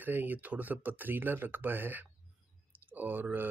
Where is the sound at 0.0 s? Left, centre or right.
Right.